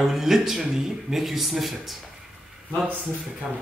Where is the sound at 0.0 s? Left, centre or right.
Centre.